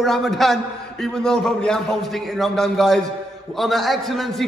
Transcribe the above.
Ramadan, even though probably I'm posting in Ramadan, guys. I'm at Excellency.